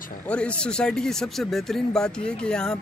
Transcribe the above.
और इस सोसाइटी की सबसे बेहतरीन बात यह कि यहाँ।